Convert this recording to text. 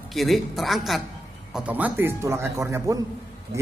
Kiri terangkat, otomatis tulang ekornya pun.